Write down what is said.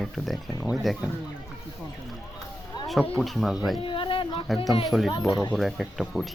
একটু দেখেন, ওই দেখেন সব পুঁটি মাছ ভাই, একদম সলিড বড় বড় এক একটা পুঁটি।